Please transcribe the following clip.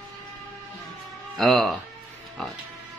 Oh.